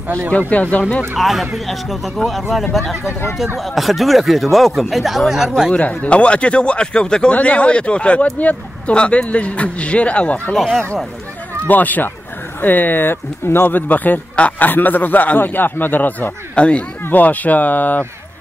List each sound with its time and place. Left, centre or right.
0.5 s speech: left
1.1 s speech: centre
3.1 s speech: left
3.5 s speech: centre
5.7 s speech: left
10.5 s speech: centre
11.6 s speech: left